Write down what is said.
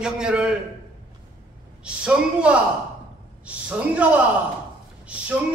경례를 성부와 성자와 성.